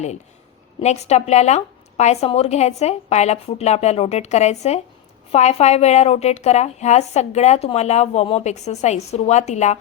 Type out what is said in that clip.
Next आपल्याला पाय समोर घ्यायचं आहे, पायाला फुटला आपल्याला रोटेट करायचं आहे. 5 5 वेळा रोटेट करा. ह्या सगळ्या तुम्हाला warm up exercise सुरुवातीला.